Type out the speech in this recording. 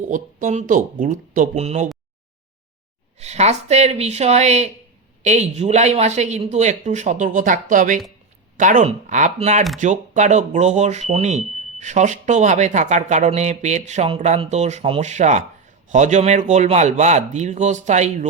অত্যন্ত গুরুত্বপূর্ণ। স্বাস্থ্যের বিষয়ে এই জুলাই মাসে কিন্তু একটু সতর্ক থাকতে হবে, কারণ আপনার যোগকারক গ্রহ শনি ষষ্ঠভাবে থাকার কারণে পেট সংক্রান্ত সমস্যা, হজমের গোলমাল বা দীর্ঘস্থায়ী।